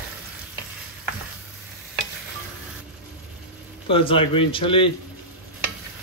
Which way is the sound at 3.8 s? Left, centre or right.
Left.